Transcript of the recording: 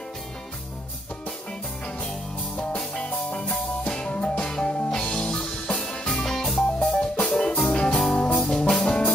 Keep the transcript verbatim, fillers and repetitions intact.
(no speech)